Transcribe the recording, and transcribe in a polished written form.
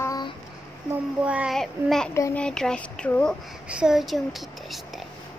Membuat McDonald drive-thru. So jom kita start.